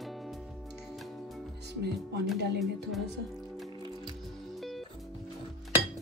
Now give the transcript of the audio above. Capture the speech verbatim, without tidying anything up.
इसमें पानी डालेंगे थोड़ा सा।